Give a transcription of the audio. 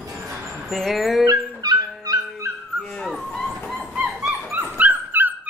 Very, very cute.